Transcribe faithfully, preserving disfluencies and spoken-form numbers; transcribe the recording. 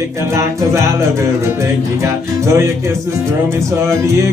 A lot, 'cause I love everything you got. Though your kisses throw me so I be.